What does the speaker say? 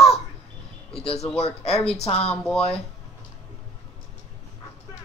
It doesn't work every time, boy.